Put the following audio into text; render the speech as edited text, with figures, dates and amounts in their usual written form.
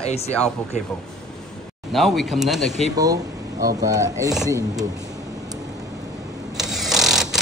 AC output cable. Now we connect the cable of AC input.